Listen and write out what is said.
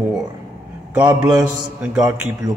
More. God bless and God keep you.